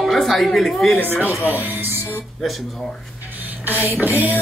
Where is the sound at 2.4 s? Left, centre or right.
Centre.